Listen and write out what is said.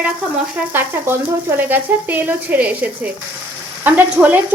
রাখা মশলার কাঁচা গন্ধও চলে গেছে, তেলও ছেড়ে এসেছে। আমরা ঝোলের।